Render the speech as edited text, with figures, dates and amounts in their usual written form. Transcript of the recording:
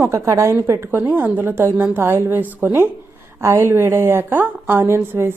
ఒక కడాయిని పెట్టుకొని అందులో తగినంత ఆయిల్ వేసుకొని, ఆయిల్ వేడయ్యాక ఆనియన్స్ వేసి.